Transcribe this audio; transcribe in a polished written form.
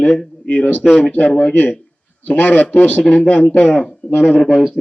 ಈ ರಸ್ತೆಯ ವಿಚಾರವಾಗಿ ಸುಮಾರು 10 ವರ್ಷಗಳಿಂದ ಅಂತ ನಾನಾದ್ರೂ ಭಾವಿಸ್ತೀನಿ.